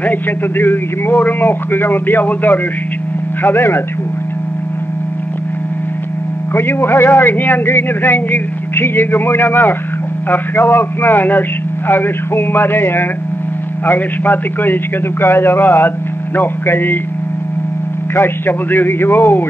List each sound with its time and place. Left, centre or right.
0.0 s speech: left
3.4 s speech: left
6.5 s speech: left
7.2 s speech: left
18.1 s speech: left